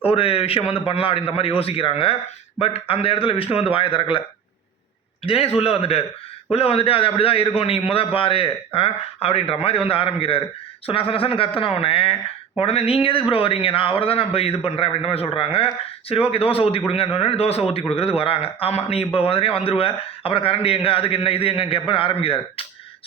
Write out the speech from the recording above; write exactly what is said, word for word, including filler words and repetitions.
ஒரு விஷயம் வந்து பண்ணலாம் அப்படின்ற மாதிரி யோசிக்கிறாங்க. பட் அந்த இடத்துல விஷ்ணு வந்து வாயை திறக்கல. தினேஷ் உள்ளே வந்துட்டார். உள்ளே வந்துட்டு அது அப்படி தான் இருக்கும், நீ முத பாரு ஆ அப்படின்ற மாதிரி வந்து ஆரம்பிக்கிறாரு. ஸோ நச நசன்னு கத்தினவுடனே உடனே நீங்கள் எதுக்கு ப்ரோ வரீங்க, நான் அவரை தான் நான் இப்போ இது பண்ணுறேன் அப்படின்ற மாதிரி சொல்கிறாங்க. சரி ஓகே தோசை ஊற்றி கொடுங்கன்னு சொன்னோடனே தோசை ஊற்றி கொடுக்குறதுக்கு வராங்க. ஆமாம் நீ இப்போ உடனே வந்துடுவ, அப்புறம் கரண்டி எங்கே, அதுக்கு என்ன, இது எங்கன்னு கேட்பேன்னு ஆரம்பிக்கிறார்.